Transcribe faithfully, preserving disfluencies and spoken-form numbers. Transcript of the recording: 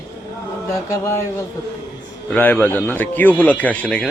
ঢাকা রায়বাজার থেকে। রায়বাজার না? কি উপলক্ষে আসছেন এখানে?